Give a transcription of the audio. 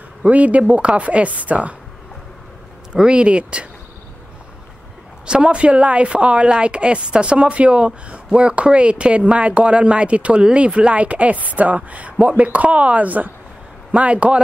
Read the book of Esther. Read it. Some of your life are like Esther. Some of you were created, my God Almighty, to live like Esther. But because, my God